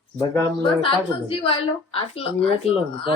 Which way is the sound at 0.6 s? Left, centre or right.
Centre.